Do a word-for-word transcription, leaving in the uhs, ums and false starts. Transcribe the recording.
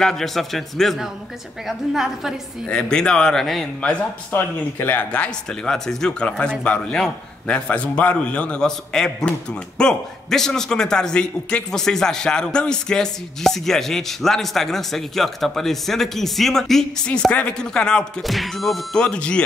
De Airsoft antes mesmo? Não, nunca tinha pegado nada parecido. É bem da hora, né? Mas a pistolinha ali que ela é a gás, tá ligado? Vocês viram que ela é, faz um barulhão, né? Faz um barulhão, o negócio é bruto, mano. Bom, deixa nos comentários aí o que que vocês acharam. Não esquece de seguir a gente lá no Instagram, segue aqui, ó, que tá aparecendo aqui em cima. E se inscreve aqui no canal, porque tem vídeo novo todo dia.